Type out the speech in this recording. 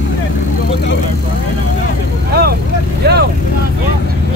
Yo, yo.